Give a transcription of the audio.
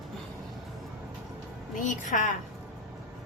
นี่ค่ะ